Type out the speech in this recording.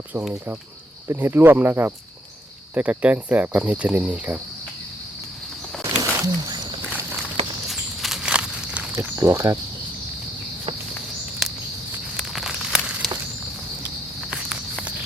ช่วงนี้ครับ เป็นเห็ดร่วมนะครับ แต่ก็แกงแสบครับเห็ดชนิดนี้ครับ เห็ดปลวกครับ